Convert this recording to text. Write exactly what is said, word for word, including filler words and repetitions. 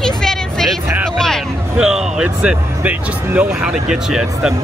You said Insidious is the one. No, it's a, they just know how to get you. It's the